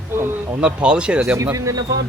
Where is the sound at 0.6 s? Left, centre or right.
Centre.